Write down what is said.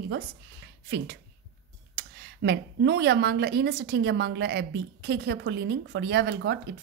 Ikke også? Fint. Men nu jeg mangler, eneste ting jeg mangler er B. Kig her på ligning, for jeg vil godt et.